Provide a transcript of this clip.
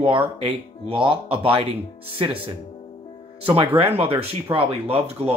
Are a law-abiding citizen. So my grandmother, she probably loved